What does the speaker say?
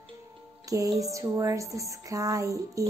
Gaze towards the sky.